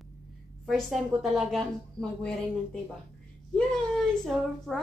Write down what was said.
First time ko talagang mag-wearing ng tiba. Yay! So proud!